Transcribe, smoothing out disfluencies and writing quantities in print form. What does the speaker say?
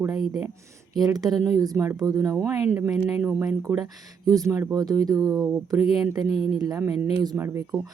ಕೂಡ ಇದೆ. ಎರಡು ಥರನೂ ಯೂಸ್ ಮಾಡ್ಬೋದು ನಾವು. And men and women ಕೂಡ ಯೂಸ್ ಮಾಡ್ಬೋದು. ಇದು ಒಬ್ಬರಿಗೆ ಅಂತಲೇ ಏನಿಲ್ಲ, ಮೆನ್ನೇ ಯೂಸ್ ಮಾಡಬೇಕು.